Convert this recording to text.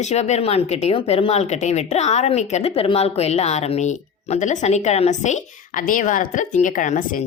சிவபெருமான் கிட்டையும் பெருமாள் கிட்டையும் விட்டு ஆரம்பிக்கிறது பெருமாள் கோயிலில் ஆரம்பி. முதல்ல சனிக்கிழமை செய், அதே வாரத்தில் திங்கக்கிழமை செஞ்சு.